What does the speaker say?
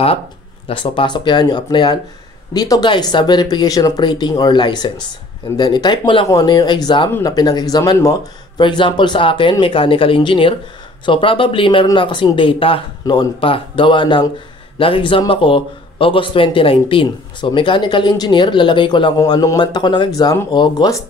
App. Tapos papasok yan, yung app na yan. Dito guys, sa verification of rating or license. And then, i-type mo lang kung ano yung exam na pinag-examan mo. For example, sa akin, mechanical engineer. So, probably, meron na kasing data noon pa. Gawa ng nag-exam ako August 2019. So, mechanical engineer, lalagay ko lang kung anong month ako ng exam, August.